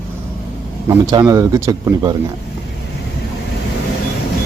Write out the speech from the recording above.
நம்ம சேனல் இருக்குது, செக் பண்ணி பாருங்கள்.